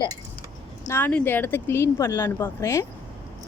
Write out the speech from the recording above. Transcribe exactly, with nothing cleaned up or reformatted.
நானும் இந்த இடத்த க்ளீன் பண்ணலான்னு பார்க்குறேன்.